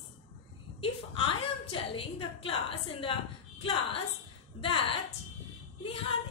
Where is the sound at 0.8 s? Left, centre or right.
Centre.